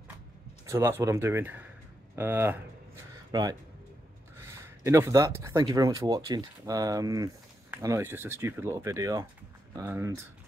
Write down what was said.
So that's what I'm doing. Right, enough of that. Thank you very much for watching. I know it's just a stupid little video, and